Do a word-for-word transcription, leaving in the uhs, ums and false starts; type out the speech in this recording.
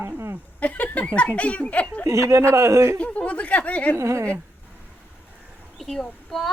இது என்னடா இது? புது கதையா இருக்குது. ஐயோ.